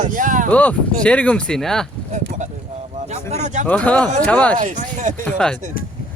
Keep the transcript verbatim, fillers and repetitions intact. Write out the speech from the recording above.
ও সেরকম সিন। হ্যাঁ, ও সাবাস।